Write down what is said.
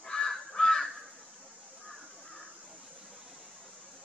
(no speech)